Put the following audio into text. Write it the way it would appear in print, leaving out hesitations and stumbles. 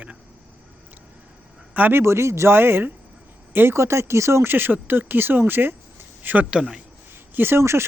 না। আমি বলি, জয়ের এই কথা কিছু অংশে সত্য, কিছু অংশে সত্য নয়। কিছু অংশ।